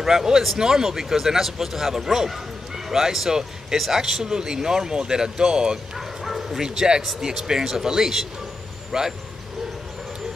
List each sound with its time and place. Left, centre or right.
0.0 s speech: centre
4.0 s speech: right
5.9 s bow-wow: centre
7.2 s speech: centre